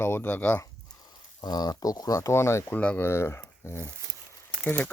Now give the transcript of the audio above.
오다가 또 하나의 군락을 회색.